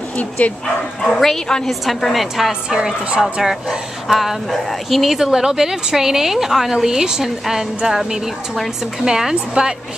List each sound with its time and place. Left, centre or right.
0.4 s speech: left
1.0 s a woman's voice: centre
3.2 s a woman's voice: centre